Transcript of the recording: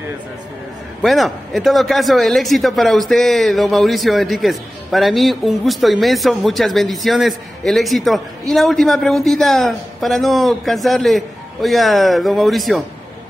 Es, así es. Bueno, en todo caso, el éxito para usted, don Mauricio Enríquez. Para mí, un gusto inmenso, muchas bendiciones, el éxito. Y la última preguntita, para no cansarle. Oiga, don Mauricio.